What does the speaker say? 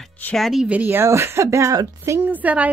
Chatty video about things that I